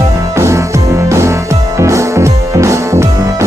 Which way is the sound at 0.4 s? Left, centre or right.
Right.